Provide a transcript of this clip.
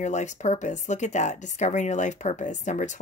Your life's purpose. Look at that. Discovering your life purpose. Number